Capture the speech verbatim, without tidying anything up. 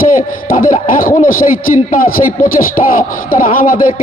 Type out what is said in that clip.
তাদের এখনো সেই চিন্তা, সেই প্রচেষ্টা, তারা আমাদেরকে।